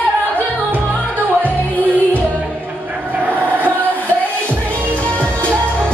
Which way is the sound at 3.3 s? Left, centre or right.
Left.